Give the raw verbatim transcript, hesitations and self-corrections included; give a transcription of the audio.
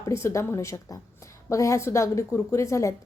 पापडीसुद्धा म्हणू शकता. बघा, ह्यासुद्धा अगदी कुरकुरीत झाल्यात.